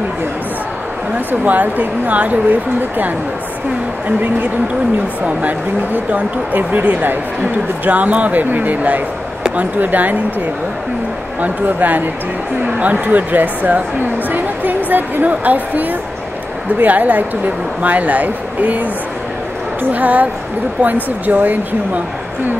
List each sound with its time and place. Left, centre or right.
1.4 s speech: right
6.1 s speech: right
11.4 s speech: right